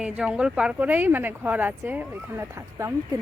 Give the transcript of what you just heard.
জঙ্গল পার করেই মানে ঘর আছে, ওইখানে থাকতাম।